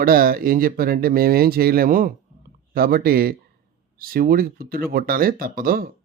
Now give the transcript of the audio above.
కూడా ఏం చెప్పారంటే, మేమేం చేయలేము, కాబట్టి శివుడికి పుత్రుడు పుట్టాలి తప్పదు.